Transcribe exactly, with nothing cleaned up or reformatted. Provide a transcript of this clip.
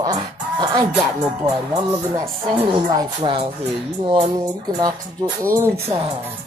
I, I ain't got nobody. I'm living that single life round here. You know what I mean? You can knock the door anytime.